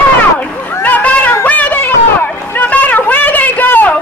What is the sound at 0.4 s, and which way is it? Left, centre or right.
Chatter, left.